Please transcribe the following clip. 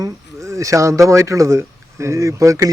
ശാന്തമായിട്ടുള്ളത്. ഇപ്പോൾ.